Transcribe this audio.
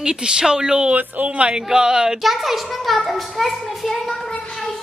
Geht die Show los. Oh mein Gott. Ganz ehrlich, ich bin gerade im Stress. Mir fehlen noch meine High.